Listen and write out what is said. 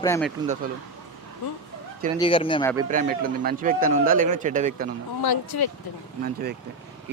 అభిప్రాయం ఎట్లుంది అసలు? చిరంజీవి గారి మీద మీ అభిప్రాయం ఎట్లుంది? మంచి వ్యక్తి అని ఉందా లేకుంటే చెడ్డ వ్యక్తి అని ఉందా? మంచి వ్యక్తి. మంచి వ్యక్తి.